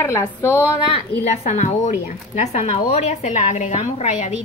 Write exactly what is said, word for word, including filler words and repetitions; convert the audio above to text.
La soda y la zanahoria. La zanahoria se la agregamos rayadita.